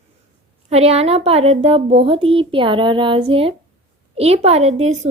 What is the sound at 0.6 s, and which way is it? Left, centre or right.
Speech, right.